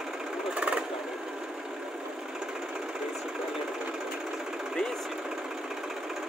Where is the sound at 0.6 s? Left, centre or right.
Right.